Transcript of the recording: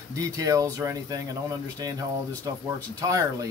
details or anything. I don't understand how all this stuff works entirely.